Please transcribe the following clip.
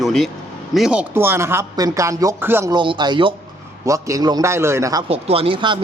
อยู่นี้มี 6 ตัวนะครับ เป็นการยกเครื่องลงไอยกหัวเก๋งลงได้เลยนะครับ 6 ตัวนี้ถ้า